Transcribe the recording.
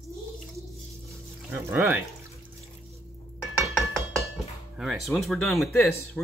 All right. All right, so once we're done with this, we're